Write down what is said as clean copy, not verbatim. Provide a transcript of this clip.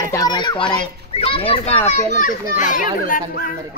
నేరుగా ఫీల్డర్ చేతిలో బాల్ ఖండిస్తున్నారు.